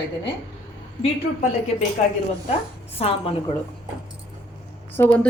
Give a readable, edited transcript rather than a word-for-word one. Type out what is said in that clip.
ಇದ್ದೇನೆ. ಬೀಟ್ರೂಟ್ ಪಲ್ಯಕ್ಕೆ ಬೇಕಾಗಿರುವಂಥ ಸಾಮಾನುಗಳು. ಸೊ ಒಂದು